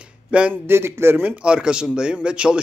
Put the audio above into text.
Ben dediklerimin arkasındayım ve çalış.